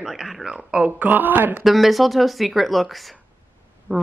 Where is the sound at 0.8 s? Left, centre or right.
Right.